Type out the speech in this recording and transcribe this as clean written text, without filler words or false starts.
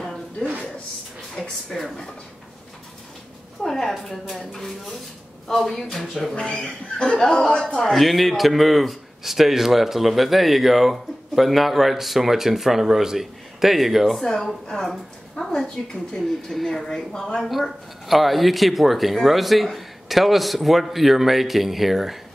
How to do this experiment. What happened to that needle? Oh, you. It's over here. Oh, I thought You need to move stage left a little bit. There you go. But not right so much in front of Rosie. There you go. So I'll let you continue to narrate while I work. All right, you keep working. Rosie, tell us what you're making here.